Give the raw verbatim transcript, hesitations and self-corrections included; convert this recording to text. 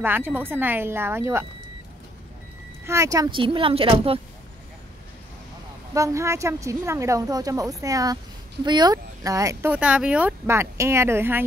Bán cho mẫu xe này là bao nhiêu ạ? hai trăm chín mươi lăm triệu đồng thôi. Vâng, hai trăm chín mươi lăm triệu đồng thôi cho mẫu xe Vios. Đấy, Toyota Vios bản E đời hai.